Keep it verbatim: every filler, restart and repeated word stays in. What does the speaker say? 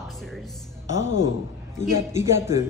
Boxers. Oh, he got he got the.